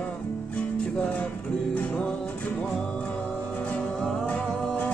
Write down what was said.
Tu vas plus loin que moi.